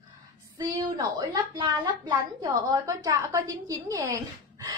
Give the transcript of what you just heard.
Siêu nổi lấp la lấp lánh, trời ơi, có 99 ngàn.